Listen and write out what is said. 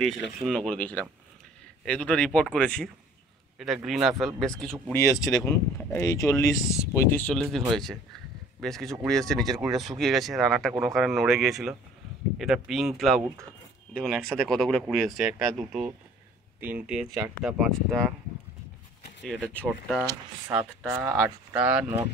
দিয়েছিলাম, শূন্য করে দিয়েছিলাম। এই দুটো রিপোর্ট করেছি। এটা গ্রিন আপেল, বেশ কিছু কুড়ি এসছে দেখুন, এই 40, 35, 40 দিন হয়েছে, বেশ কিছু কুড়ি এসছে। নিচের কুড়িটা শুকিয়ে গেছে, রানারটা কোনো কারণে নড়ে গিয়েছিলো। এটা পিঙ্ক ক্লাউড, দেখুন একসাথে কতগুলো কুড়ি এসছে, একটা, দুটো, তিনটে, চারটা, পাঁচটা, এটা ছটা, সাতটা, আটটা, নটা।